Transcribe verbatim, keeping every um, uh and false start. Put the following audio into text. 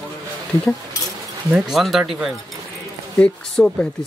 ठीक है, next one thirty five. एक सौ पैंतीस।